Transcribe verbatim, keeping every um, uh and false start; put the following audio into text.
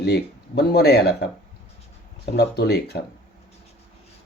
เลขมันบ่แน่ล่ะครับ สำหรับตัวเลขครับ